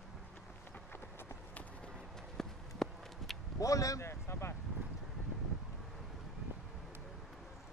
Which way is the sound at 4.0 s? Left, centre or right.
Left.